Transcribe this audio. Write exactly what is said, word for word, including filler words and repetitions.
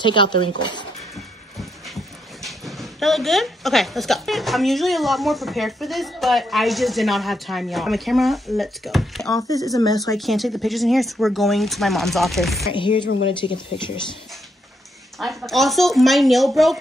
Take out the wrinkles. That look good? Okay, let's go. I'm usually a lot more prepared for this, but I just did not have time, y'all. My camera, let's go. My office is a mess, so I can't take the pictures in here, so we're going to my mom's office. All right, here's where I'm gonna take the pictures. Also, my nail broke.